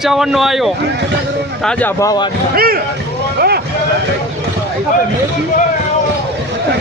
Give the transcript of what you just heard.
55 નો આવ્યો, તાજા ભાવ આજના.